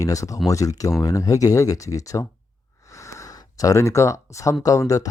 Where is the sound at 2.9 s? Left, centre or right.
Left.